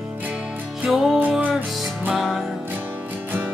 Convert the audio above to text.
Your smile.